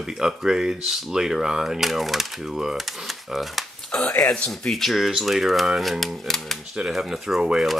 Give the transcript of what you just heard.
Be upgrades later on, you know, I want to add some features later on, and instead of having to throw away a lot.